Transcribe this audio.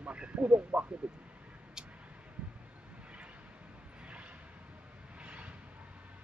Mash up, go down back everything.